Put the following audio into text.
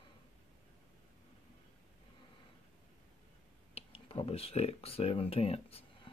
Probably 6, 7 tenths.